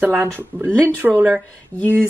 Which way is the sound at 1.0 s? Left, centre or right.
Centre.